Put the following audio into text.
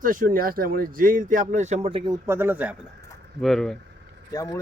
शून्य असल्यामुळे जे येईल ते आपलं 100% उत्पादनच आहे आपलं. बरोबर. त्यामुळे.